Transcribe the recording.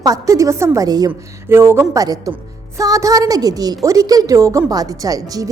10 ദിവസം വരെയും രോഗം പരത്തും. സാധാരണഗതിയിൽ ഒരിക്കൽ രോഗം ബാധിച്ചാൽ